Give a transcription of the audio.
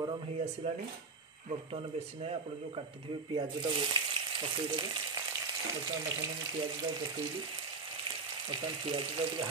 ଗରମ ହେଇ ଆସିଲାଣି। ବର୍ତ୍ତମାନ ବେଶୀ ନାହିଁ, ଆପଣ ଯେଉଁ କାଟିଥିବେ ପିଆଜଟାକୁ ପକାଇଦେବେ। ବର୍ତ୍ତମାନ ଦେଖନ୍ତୁ, ମୁଁ ପିଆଜଟାକୁ ପକାଇଲି। ବର୍ତ୍ତମାନ ପିଆଜଟାକୁ ଟିକେ।